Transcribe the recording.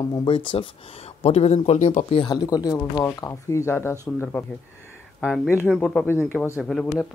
Mumbai itself. बहुत ही बेहतरीन quality में पपी है, हेल्दी क्वालिटी में और काफ़ी ज़्यादा सुंदर पपी है। And male female both puppies इनके पास अवेलेबल है।